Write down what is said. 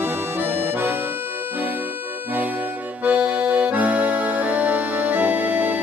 (no speech)